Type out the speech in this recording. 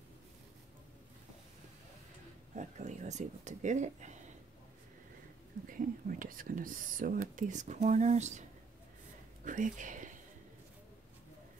Luckily, I was able to get it. Okay, we're just going to sew up these corners quick.